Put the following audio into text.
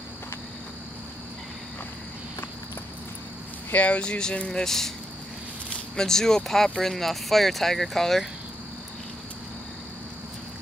Yeah, I was using this Matzuo popper in the Fire Tiger color.